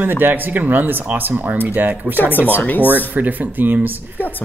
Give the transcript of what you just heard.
In the decks, you can run this awesome army deck. We're starting to get support for different themes. We've got some.